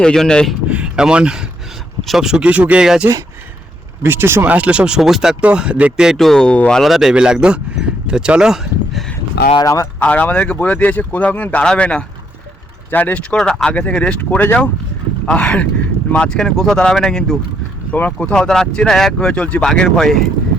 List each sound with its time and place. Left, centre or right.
0.0 s speech: centre
0.7 s a sound: centre
2.0 s speech: centre
2.8 s speech: centre
4.0 s speech: right
4.5 s speech: centre
6.1 s speech: centre
6.8 s speech: centre
9.6 s speech: left
10.0 s speech: centre
13.3 s speech: centre
17.9 s speech: centre